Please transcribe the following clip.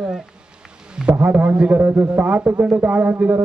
10 धावांची गरज, 7 चेंडू 10 धावांची गरज.